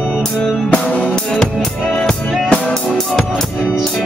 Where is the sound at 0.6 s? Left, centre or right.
Left.